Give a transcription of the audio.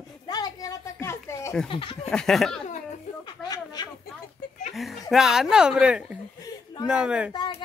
Dale que ya la tocaste. Los pelos le tocaste. Ah, no, hombre. No, hombre.